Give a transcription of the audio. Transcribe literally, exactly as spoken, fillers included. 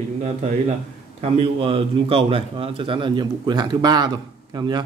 Chúng ta thấy là tham mưu uh, nhu cầu này, đó chắc chắn là nhiệm vụ quyền hạn thứ ba rồi em nhé.